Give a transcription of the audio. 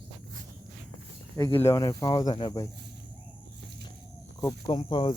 এগুলো অনেক পাওয়া যায় না ভাই, খুব কম পাওয়া।